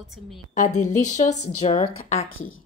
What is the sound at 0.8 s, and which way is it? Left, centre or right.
A woman's voice, left.